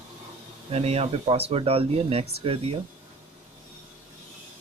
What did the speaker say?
मैंने यहाँ पे पासवर्ड डाल दिया, नेक्स्ट कर दिया।